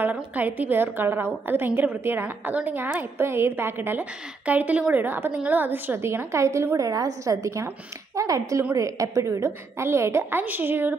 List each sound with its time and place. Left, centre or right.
0.0 s a woman's voice: right
4.5 s a woman's voice: right
6.8 s a woman's voice: right
10.4 s a woman's voice: right